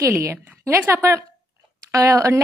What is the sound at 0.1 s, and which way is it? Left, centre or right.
A woman's voice, right.